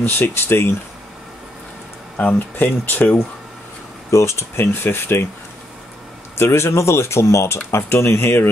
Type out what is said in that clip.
16, and pin 2 goes to pin 15. There is another little mod I've done in here.